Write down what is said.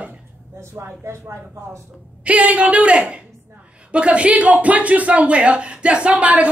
That's right. That's right, Apostle. He ain't gonna do that. Because he gonna put you somewhere that somebody